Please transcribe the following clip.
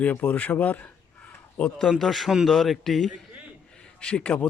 পৌরসভার অত্যন্ত সুন্দর একটি শিক্ষা।